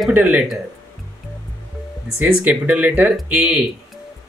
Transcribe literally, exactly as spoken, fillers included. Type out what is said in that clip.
Capital letter. This is capital letter A.